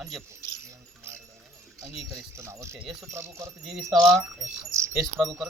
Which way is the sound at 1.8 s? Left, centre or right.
Centre.